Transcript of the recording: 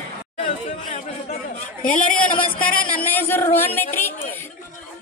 ಎಲ್ಲರಿಗೂ ನಮಸ್ಕಾರ. ನನ್ನ ಹೆಸರು ರೋಹನ್ ಮೇತ್ರಿ.